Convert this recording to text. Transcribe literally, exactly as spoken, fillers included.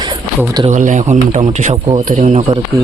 কবুতর ঘরে এখন মোটামুটি সব কবুতরই মনে করো কি।